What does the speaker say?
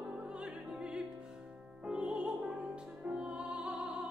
Liebt und.